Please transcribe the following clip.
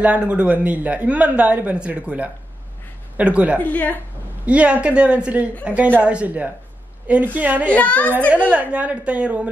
അല്ലാണ്ടും ഇങ്ങോട്ട് വന്നില്ല. ഇമ്മ എന്തായാലും പെൻസിൽ എടുക്കൂല, എടുക്കൂല. ഈ ഞങ്ങൾക്ക് എന്താ പെൻസിൽ? ഞങ്ങൾക്ക് അതിന്റെ ആവശ്യമില്ല. എനിക്ക് ഞാൻ അല്ലല്ല, ഞാൻ എടുത്ത ഈ റൂമിൽ.